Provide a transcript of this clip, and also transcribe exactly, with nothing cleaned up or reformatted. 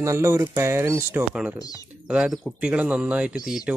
നല്ല ഒരു പേരന്റ് സ്റ്റോക്കാണിത്. അതായത് കുട്ടികളെ നന്നായിട്ട് തീറ്റ.